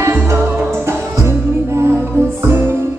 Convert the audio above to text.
Take me back the city.